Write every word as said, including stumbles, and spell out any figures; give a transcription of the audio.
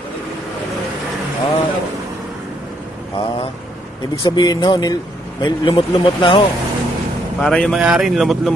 Ah. Ah. Ibig sabihin ho, nil, may lumot-lumot na ho. Para yung may-ari, lumot-lumot.